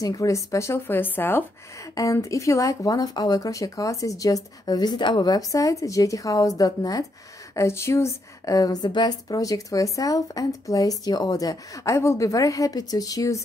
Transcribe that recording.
Really special for yourself. And if you like one of our crochet courses, just visit our website jthouse.net, choose the best project for yourself and place your order. I will be very happy to choose